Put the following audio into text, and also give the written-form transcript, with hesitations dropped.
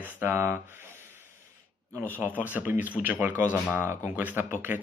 Non lo so, forse poi mi sfugge qualcosa, ma con questa pochezza.